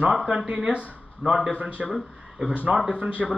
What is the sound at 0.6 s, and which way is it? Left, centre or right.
Speech, right.